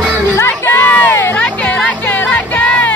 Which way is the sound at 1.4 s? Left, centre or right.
Centre.